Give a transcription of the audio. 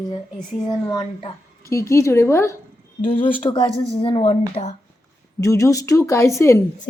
এই সিজন ওয়ানটা। কি কি, জোরে বল। জুজুৎসু কাইসেন সিজন ওয়ানটা। Jujutsu Kaisen.